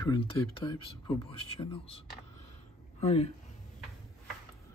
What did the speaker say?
Different tape types for both channels. Okay.